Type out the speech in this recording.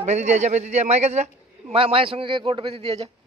বেঁধে দিয়ে যা, বেঁধে দিয়ে মায়ের কাছে যা, মায়ের সঙ্গে গিয়ে গোটা বেঁধে দিয়ে যা।